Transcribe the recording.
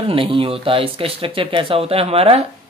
नहीं होता। इसका स्ट्रक्चर कैसा होता है हमारा?